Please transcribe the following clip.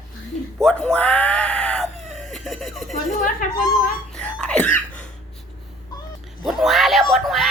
ปวดหัว ปวดหัวค่ะ ปวดหัว ปวดหัวแล้ว ปวดหัว